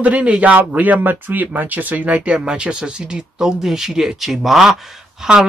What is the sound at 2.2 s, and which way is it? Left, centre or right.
A woman's voice, centre.